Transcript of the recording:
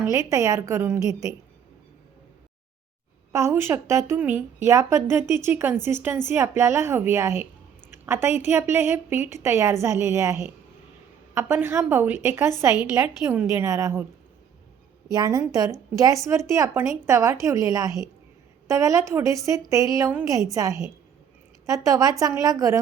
चांगले तयार करून घेते. पाहू शकता तुम्ही, या पद्धतीची कन्सिस्टन्सी आपल्याला हवी आहे. आता इथे आपले हे पीठ तयार झालेले आहे. आपण हा बाऊल एका साईडला ठेवून देणार आहोत. यानंतर गॅसवरती आपण एक तवा ठेवलेला आहे. तव्याला थोडेसे तेल लावून घ्यायचं आहे. त्या तवा चांगला गरम.